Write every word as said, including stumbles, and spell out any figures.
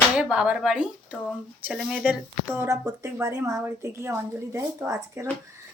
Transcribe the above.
হয়ে বাবার বাড়ি। তো ছেলে মেয়েদের তো ওরা প্রত্যেকবারই মা বাড়িতে গিয়ে অঞ্জলি দেয়, তো আজকেরও।